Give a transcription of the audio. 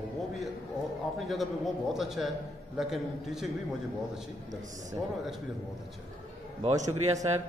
वो भी अपनी जगह पे वो बहुत अच्छा है, लेकिन टीचिंग भी मुझे बहुत अच्छी लगती है। दोनों एक्सपीरियंस बहुत अच्छा है। बहुत शुक्रिया सर।